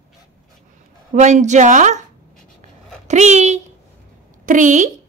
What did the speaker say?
1 ja 3, 3.